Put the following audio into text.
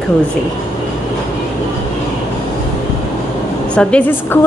Cozy. So this is cool.